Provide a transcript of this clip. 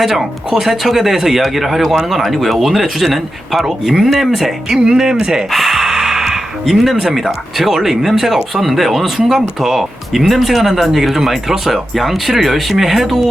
세정, 코 세척에 대해서 이야기를 하려고 하는 건 아니고요. 오늘의 주제는 바로 입냄새, 입냄새, 입냄새입니다. 제가 원래 입냄새가 없었는데 어느 순간부터 입냄새가 난다는 얘기를 좀 많이 들었어요. 양치를 열심히 해도